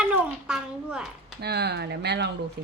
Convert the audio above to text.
ขนมปังด้วย เดี๋ยวแม่ลองดูสิ